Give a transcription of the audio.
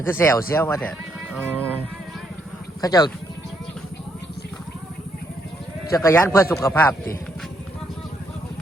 คือแซวเซวมาแต่อ๋อ เขาเจ้า จักรยานเพื่อสุขภาพติ